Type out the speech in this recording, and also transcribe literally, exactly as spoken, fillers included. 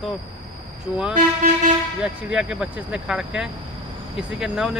तो चूहा या चिड़िया के बच्चे इसने खा रखे हैं। किसी के नव।